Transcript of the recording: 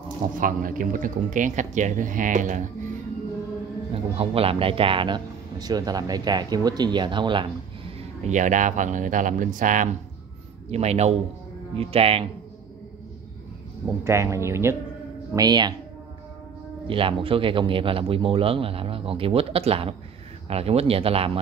Một phần là kim quýt nó cũng kén khách chơi, thứ hai là nó cũng không có làm đại trà nữa. Hồi xưa người ta làm đại trà kim quýt chứ giờ người ta không có làm. Bây giờ đa phần là người ta làm linh sam với mai nu với trang, bông trang là nhiều nhất, me. Chỉ làm một số cây công nghiệp là làm quy mô lớn là làm đó, còn kim quýt ít làm lắm. Hoặc là kim quýt giờ người ta làm.